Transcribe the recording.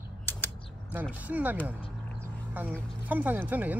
나는 신라면 한 3, 4년 전에.